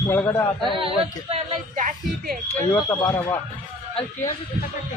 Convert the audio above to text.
ಒಳಗಡೆ ಆ ಥರ ಹೋಗೋಕ್ಕೆ. ಎಲ್ಲ ಜಾಸ್ತಿ ಐತೆ. 50 ಬಾರವಾ. ಅಲ್ಲಿ ಕೇಳ್ಬಿಟ್ಟು ತಗತ್ತೆ.